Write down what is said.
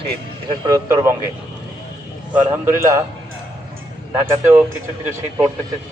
শীত, বিশেষ করে উত্তরবঙ্গে। তো আলহামদুলিল্লাহ ঢাকাতেও কিছু কিছু শীত পড়তেছে।